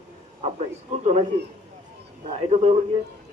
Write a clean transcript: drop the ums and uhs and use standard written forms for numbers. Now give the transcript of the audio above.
আপনার স্কুল তো নাকি? না, এটা তো হলো গিয়ে।